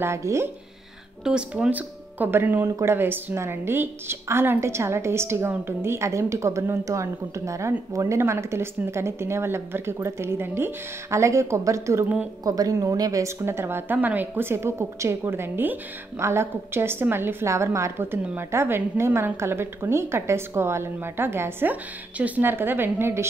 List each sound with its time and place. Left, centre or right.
0.0 s a woman's voice: right
1.2 s a woman's voice: centre; by 12.1 s right
12.4 s a woman's voice: right
13.4 s a woman's voice: right